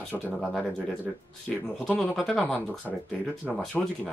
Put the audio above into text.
多焦点の眼内レンズを入れてるし、もうほとんどの方が満足されているっていうのは、正直な。